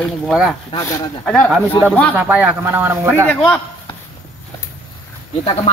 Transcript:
Ini Bung Laga. Kita hajar aja. Hajar. Kami sudah bersusah payah kemana-mana, Bung Laga. Beri dia kuat. Kita kemana?